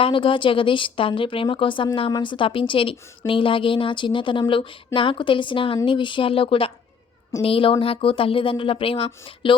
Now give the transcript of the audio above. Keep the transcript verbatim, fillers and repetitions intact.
ప్లానుగా జగదీష్, తండ్రి ప్రేమ కోసం నా మనసు తపించేది. నీలాగే నా చిన్నతనంలో నాకు తెలిసిన అన్ని విషయాల్లో కూడా నీలో నాకు తల్లిదండ్రుల ప్రేమ లో.